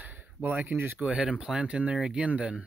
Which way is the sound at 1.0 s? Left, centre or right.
Right.